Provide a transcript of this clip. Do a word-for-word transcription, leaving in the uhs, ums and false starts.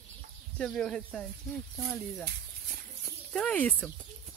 Deixa eu ver o restante. Ih, estão ali já. Então é isso.